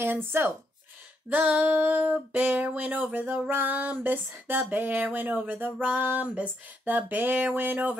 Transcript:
And so, the bear went over the rhombus, the bear went over the rhombus, the bear went over.